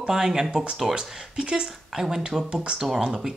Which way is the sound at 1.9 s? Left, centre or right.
Centre.